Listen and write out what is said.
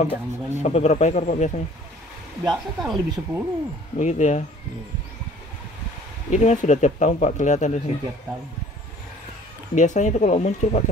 Sampai berapa ekor, Pak, biasanya? Biasa kan lebih 10. Begitu ya. Iya. Ini memang sudah tiap tahun, Pak, kelihatan di sini. Setiap tahun. Biasanya itu kalau muncul, Pak,